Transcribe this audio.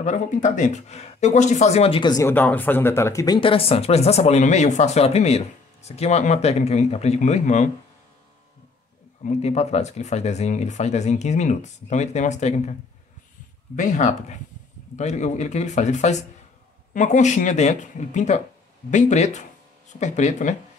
Agora eu vou pintar dentro. Eu gosto de fazer uma dicasinha, de fazer um detalhe aqui bem interessante. Por exemplo, essa bolinha no meio, eu faço ela primeiro. Isso aqui é uma técnica que eu aprendi com meu irmão há muito tempo atrás, que ele faz desenho em 15 minutos. Então ele tem umas técnicas bem rápidas. Então o que ele faz? Ele faz uma conchinha dentro, ele pinta bem preto, super preto, né?